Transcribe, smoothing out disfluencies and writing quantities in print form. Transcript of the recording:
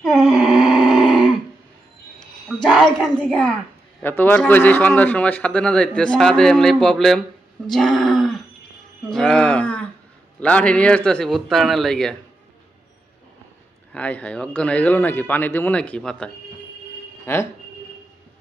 যা এখান থেকে। এতবার কইছি সন্ধ্যার সময় ছাদে না যাইতে, ছাদে এমনি প্রবলেম। যা। হ্যাঁ, লাঠি নিয়ে আসতেছি ভূত তাড়ানোর লাইগা। হাই হাই, অজ্ঞান হয়ে গেল নাকি? পানি দিব নাকি মাথায়? হ্যাঁ।